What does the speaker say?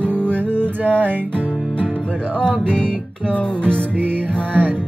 Will die, but I'll be close behind.